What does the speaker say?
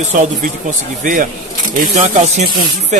Pessoal do vídeo conseguir ver, ele tem uma calcinha com diferença.